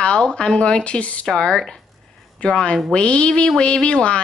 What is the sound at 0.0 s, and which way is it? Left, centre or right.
Speech, centre.